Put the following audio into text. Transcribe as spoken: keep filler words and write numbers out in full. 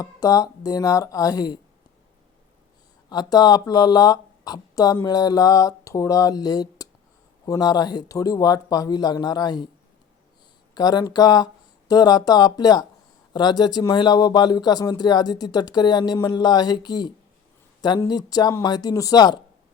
हप्ता देणार आहे. आता आपल्याला हप्ता मिळायला थोडा लेट होणार आहे, थोडी वाट पाहावी लागणार आहे. कारण का तर आता आपल्या राज्याची महिला व बालविकास मंत्री आदिती तटकरे यांनी म्हणलं आहे की त्यांच्या माहितीनुसार.